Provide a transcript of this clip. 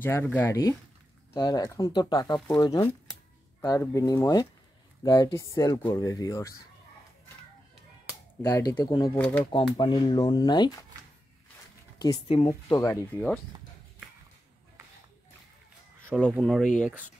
যার গাড়ি তার এখন তো টাকা প্রয়োজন, তার বিনিময়ে গাড়িটি সেল করবে ভিউয়ার্স। গাড়িটিতে কোনো প্রকার কোম্পানির লোন নাই, কিস্তি মুক্ত গাড়ি ভিউয়ার্স। 16-15 EX।